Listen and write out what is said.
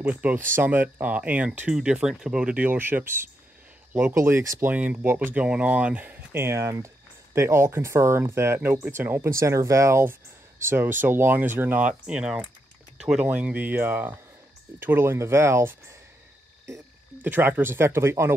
With both Summit and two different Kubota dealerships locally explained what was going on, and they all confirmed that, nope, it's an open center valve. So long as you're not, you know, twiddling the valve, the tractor is effectively unaware.